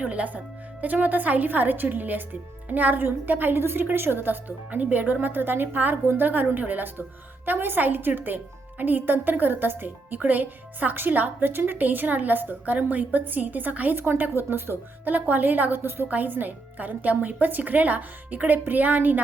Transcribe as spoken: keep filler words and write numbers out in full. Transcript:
ठेवलेल्या असतात. त्याच्यामुळे आता सायली फारच चिडलेली असते आणि अर्जुन त्या फायली दुसरीकडे शोधत असतो आणि बेडवर मात्र त्याने फार गोंधळ घालून ठेवलेला असतो. त्यामुळे सायली चिडते आणि तनतन करत असते. इकडे साक्षीला प्रचंड टेन्शन आलेलं असतं, कारण महिपतशी तिचा काहीच कॉन्टॅक्ट होत नसतो, त्याला कॉलही लागत नसतो, काहीच नाही. कारण त्या महिपत शिखरेला इकडे प्रिया आणि.